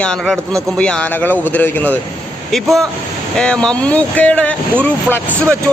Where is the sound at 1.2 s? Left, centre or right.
Left.